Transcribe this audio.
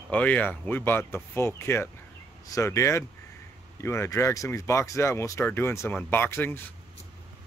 Oh yeah, we bought the full kit. So Dad, you want to drag some of these boxes out and we'll start doing some unboxings?